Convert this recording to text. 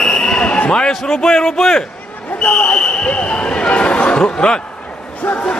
Маєш, роби, роби! Раль.